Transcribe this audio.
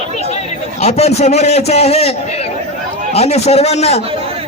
आपण समोर यायचं आहे आणि सर्वांना.